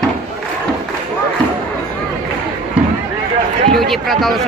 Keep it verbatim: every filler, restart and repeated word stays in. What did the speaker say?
Люди продолжают.